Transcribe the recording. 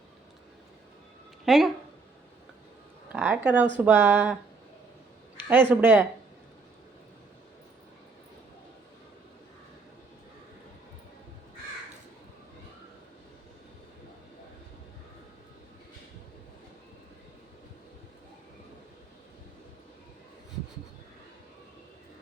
है का? काय करावं सुबा? ए सुबड्या.